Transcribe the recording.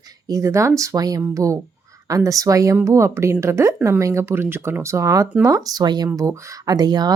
இதுதான் ஸ்வயம்பு. அந்த ஸ்வயம்பு அப்படின்றது நம்ம இங்கே புரிஞ்சுக்கணும். ஸோ ஆத்மா ஸ்வயம்பு, அதை யார்